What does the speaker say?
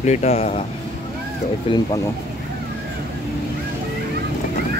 கம்ப்ளீட்டாக ஃபிலிம் பண்ணுவோம்.